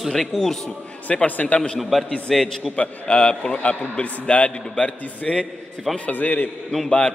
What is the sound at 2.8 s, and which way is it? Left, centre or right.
A man's voice, left.